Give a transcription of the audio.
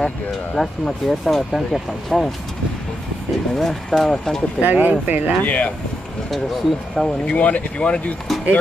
Lástima que ya está bastante apachada, ¿verdad? Está bastante pelada. Está bien pelada. Yeah. Pero sí, está bonita. If you want to do.